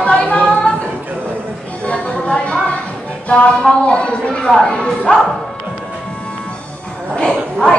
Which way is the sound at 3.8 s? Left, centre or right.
Centre.